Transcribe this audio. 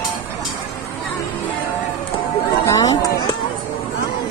Ha?